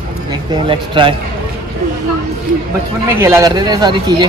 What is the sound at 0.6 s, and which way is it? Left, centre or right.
Speech, centre.